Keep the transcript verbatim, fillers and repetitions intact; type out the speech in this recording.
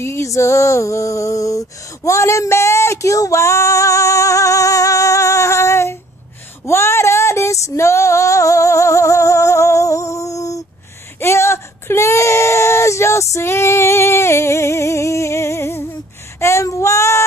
Jesus. Wanna make you white, whiter than snow. It'll cleanse your sin and wash.